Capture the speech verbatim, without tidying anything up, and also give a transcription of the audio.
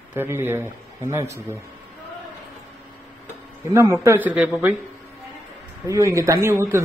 தெரியலையே, என்ன வச்சிருக்க? என்ன முட்டை வச்சிருக்க இப்ப போய்? ஐயோ, இங்க தண்ணியை ஊத்து.